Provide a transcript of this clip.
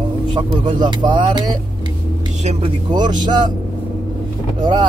Un sacco di cose da fare, sempre di corsa. Allora.